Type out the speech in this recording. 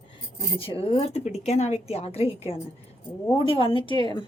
ചേർത്ത് പിടിക്കാൻ ആ വ്യക്തി ആഗ്രഹിക്കുകയാണ്. ഓടി വന്നിട്ട്.